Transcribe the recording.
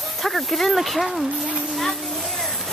Tucker, get in the camera.